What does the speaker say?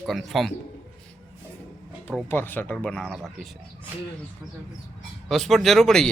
Confirm proper shutter બનાવવાના બાકી છે. હોટસ્પોટ જરૂર પડી ગઈ.